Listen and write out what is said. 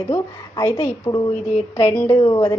అయితే ఇప్పుడు ఇది ట్రెండ్ అది.